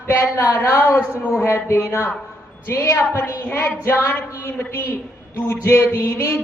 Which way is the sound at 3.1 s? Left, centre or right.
Left.